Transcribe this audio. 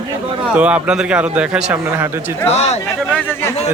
তো আপনাদেরকে আরো দেখাই সামনের হাটের চিত্র।